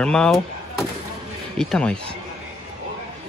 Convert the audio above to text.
Normal. Eita, nós.